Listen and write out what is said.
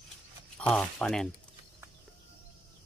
Ah, panen.